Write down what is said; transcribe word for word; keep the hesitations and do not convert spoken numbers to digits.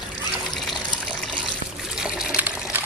(no speech)